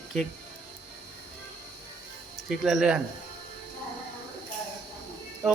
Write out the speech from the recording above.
คลิก คลิกแล้วเลื่อน